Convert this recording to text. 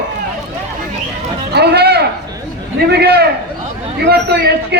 ಹೌದಾ? ನಿಮಗೆ ಇವತ್ತು HK.